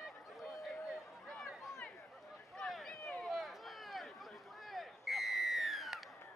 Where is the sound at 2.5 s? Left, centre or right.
Centre.